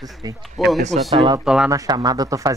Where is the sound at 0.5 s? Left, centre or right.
Centre.